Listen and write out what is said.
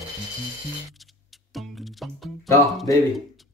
No, bevi.